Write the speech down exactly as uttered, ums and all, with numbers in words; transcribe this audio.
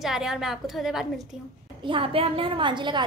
जा रहे हैं और मैं आपको थोड़ी देर बाद मिलती हूँ। यहाँ पे हमने हनुमान जी लगा।